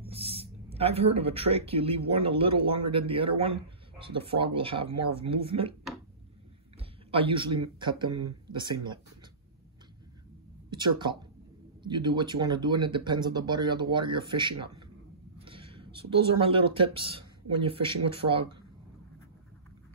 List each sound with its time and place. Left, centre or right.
0.1 s speech: centre
6.8 s a sound: centre
8.1 s speech: right
8.5 s speech: centre
10.7 s speech: centre
15.3 s a sound: centre
16.3 s speech: centre